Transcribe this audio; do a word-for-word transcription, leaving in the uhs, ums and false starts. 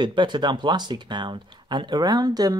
Better than plastic mount, and around the